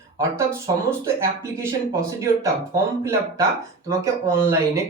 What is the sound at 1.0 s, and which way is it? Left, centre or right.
Speech, centre.